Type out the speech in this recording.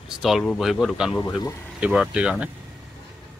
ষ্টলবোৰ বহিব, দোকানবোৰ বহিব শিৱৰাত্ৰিৰ কাৰণে।